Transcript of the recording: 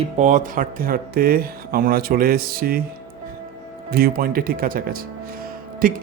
পথ হাঁটতে হাঁটতে আমরা চলে এসেছি ভিউ পয়েন্টের ঠিক কাছাকাছি। ঠিক।